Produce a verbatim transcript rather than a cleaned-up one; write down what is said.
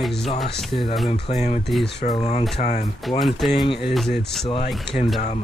Exhausted. I've been playing with these for a long time. One thing is it's like kendama.